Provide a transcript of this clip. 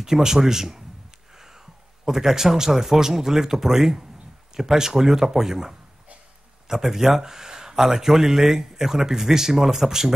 Μας ορίζουν. Ο 16χρονος αδερφός μου δουλεύει το πρωί και πάει σχολείο το απόγευμα. Τα παιδιά, αλλά και όλοι, λέει, έχουν επιβδίσει με όλα αυτά που συμβαίνουν.